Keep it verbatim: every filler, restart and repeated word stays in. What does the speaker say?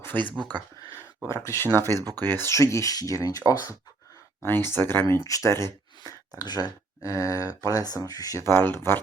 Facebooka, bo praktycznie na Facebooku jest trzydzieści dziewięć osób, na Instagramie cztery, także e, polecam oczywiście, warto.